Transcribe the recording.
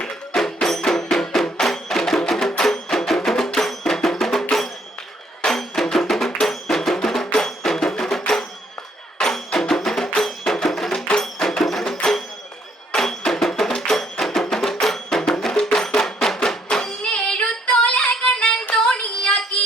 പൊന്നെഴുത്തോല Kannan തോണിയാക്കി.